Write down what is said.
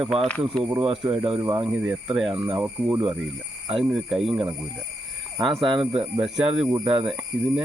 ഫാസ്റ്റും super ഫാസ്റ്റുമായിട്ട് അവർ വാങ്ങിയത് എത്രയാണെന്ന് അവർക്ക് പോലും അറിയില്ല. അതിനൊരു കൈയും കണക്കുമില്ല. ആ സ്ഥാനത്ത് ബസ് ചാർജ് കൂട്ടാതെ ഇതിനെ.